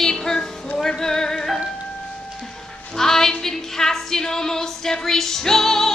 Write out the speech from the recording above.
Performer. I've been cast in almost every show.